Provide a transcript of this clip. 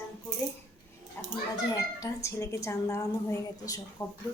করে এখন বাজে 1টা, ছেলেকে চান দেওয়ানো হয়ে গেছে, সব কমপ্লিট।